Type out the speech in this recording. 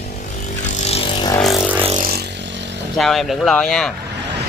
Không sao em đừng lo nha.